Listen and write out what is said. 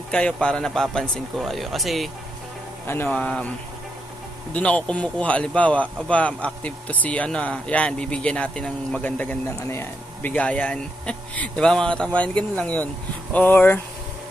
Kayo para napapansin ko kayo. Kasi, ano, doon ako kumukuha. Halimbawa, aba, active to si, ano, yan, bibigyan natin ng maganda-gandang, ano yan, bigayan. Diba mga katambayan, ganun lang yun. Or,